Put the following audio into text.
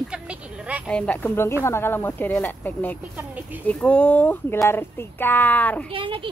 Piknik iki rek. Kayak Mbak Gemblong ki ngono kalau modele lek piknik. Piknik. Iku gelar tikar. Kene iki.